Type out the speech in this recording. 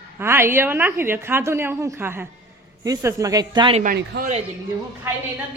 હા, એ હવે નાખી દે. ખાધું ને હવે શું ખાહે? રિસર્ચમાં કંઈક ધાણી બાણી ખવડાવી દે, બીજું હું ખાઈ નહીં નથી.